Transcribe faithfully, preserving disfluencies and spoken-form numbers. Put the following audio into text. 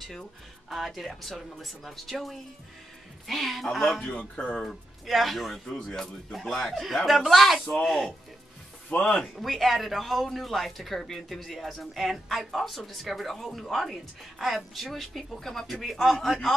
Two. Uh, did an episode of Melissa Loves Joey. And uh, I loved you and Curb yeah. Your Enthusiasm. The blacks. That was The blacks. so funny. We added a whole new life to Curb Your Enthusiasm, and I also discovered a whole new audience. I have Jewish people come up to me all, all